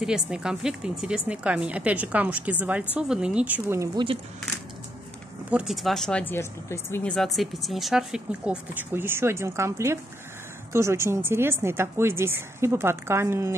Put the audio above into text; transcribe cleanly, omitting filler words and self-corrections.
Интересный комплект, интересный камень. Опять же, камушки завальцованы, ничего не будет портить вашу одежду. То есть вы не зацепите ни шарфик, ни кофточку. Еще один комплект, тоже очень интересный. Такой здесь либо подкаменный.